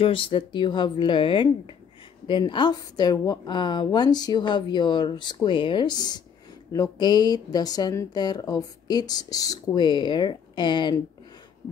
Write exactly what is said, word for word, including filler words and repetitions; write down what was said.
That you have learned. Then after, uh, once you have your squares, locate the center of each square and